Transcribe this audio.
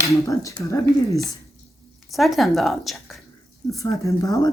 Dağılmadan çıkarabiliriz. Zaten dağılacak. Zaten dağılacak.